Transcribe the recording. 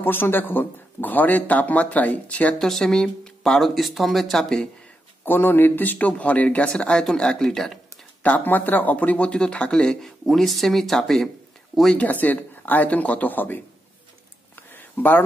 প্রশ্ন দেখো, ঘরের তাপমাত্রায় 76 সেমি পারদ স্তম্ভের চাপে কোনো নির্দিষ্ট ভরের গ্যাসের আয়তন 1 লিটার। তাপমাত্রা অপরিবর্তিত থাকলে 19 সেমি চাপে ওই গ্যাসের আয়তন কত হবে? 12।